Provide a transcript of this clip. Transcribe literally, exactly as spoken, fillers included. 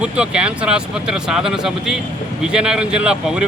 ప్రభుత్వ క్యాన్సర్ ఆసుపత్రి సాధన సమితి విజయనగరం జిల్లా పౌర.